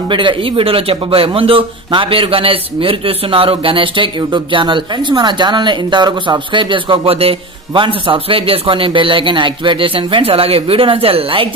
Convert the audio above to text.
Complete గా ఈ వీడియోలో చెప్పబోయే ముందు నా పేరు గణేష్, మీరు చూస్తున్నారు Ganesh tech YouTube channel. Friends, మన ఛానల్ ని ఇంతవరకు సబ్స్క్రైబ్ చేసుకోకపోతే వన్స్ సబ్స్క్రైబ్ చేసుకొని bell icon activate చేయండి ఫ్రెండ్స్. అలాగే వీడియో నచ్చితే లైక్.